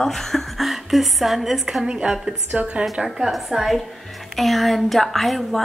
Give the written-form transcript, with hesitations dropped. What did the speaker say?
The sun is coming up. It's still kind of dark outside, and I